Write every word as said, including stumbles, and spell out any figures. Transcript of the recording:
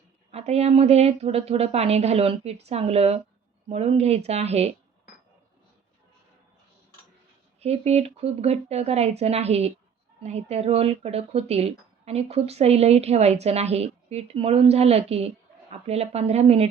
आता यामध्ये थोडं थोडं पाणी घालून पीठ चांगलं मळून घ्यायचं आहे. हे पीठ खूप घट्ट करायचं नाही, नाहीतर रोल कडक होतील आणि खूप सैलही ठेवायचं नाही. पीठ मळून झालं की आपल्याला पंधरा मिनिट.